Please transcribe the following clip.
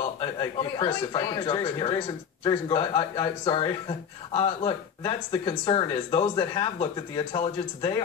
Chris, if I could jump in here. Jason, go ahead. Sorry. Look, that's the concern is those that have looked at the intelligence, they